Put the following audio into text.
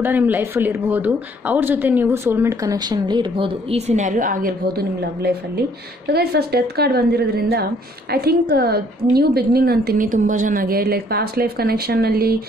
ನಿಮ್ಮ ಲೈಫಲ್ಲಿ ಇರಬಹುದು, ಅವ್ರ ಜೊತೆ ನೀವು ಸೋಲ್ಮೇಟ್ ಕನೆಕ್ಷನಲ್ಲಿ ಇರ್ಬೋದು. ಈ ಸಿನಾರಿಯೋ ಆಗಿರ್ಬೋದು ನಿಮ್ಮ ಲವ್ ಲೈಫಲ್ಲಿ. So guys, first death card ಬಂದಿರೋದ್ರಿಂದ I think new beginning ಅಂತೀನಿ ತುಂಬ ಜನಗೆ. Like past life ಕನೆಕ್ಷನಲ್ಲಿ.